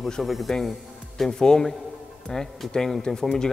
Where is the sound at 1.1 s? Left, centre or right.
Centre.